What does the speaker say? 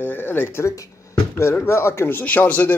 Elektrik verir ve akünüzü şarj edebilirsiniz.